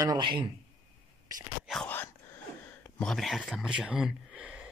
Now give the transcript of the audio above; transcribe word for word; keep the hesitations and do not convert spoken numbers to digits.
الرحيم. بسم الله يا اخوان، مغامر حارث لما رجع هون.